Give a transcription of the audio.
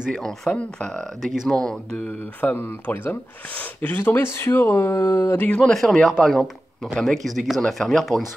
En femme, enfin déguisement de femme pour les hommes. Et je suis tombé sur un déguisement d'infirmière par exemple. Donc un mec qui se déguise en infirmière pour une